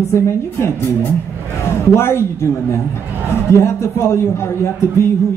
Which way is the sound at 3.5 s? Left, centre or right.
Left.